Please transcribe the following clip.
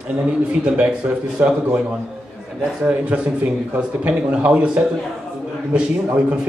And then you feed them back, so you have this circle going on. And that's an interesting thing, because depending on how you set the machine, how you configure